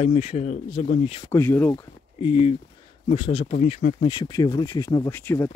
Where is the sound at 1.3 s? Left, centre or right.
Centre.